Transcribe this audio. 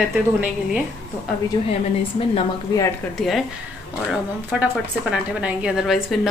रहते धोने के लिए। तो अभी जो है मैंने इसमें नमक भी ऐड कर दिया है और अब हम फटाफट से पराठे बनाएंगे, अदरवाइज़ फिर।